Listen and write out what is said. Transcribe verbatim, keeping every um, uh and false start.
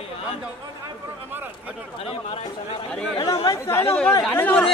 अरे।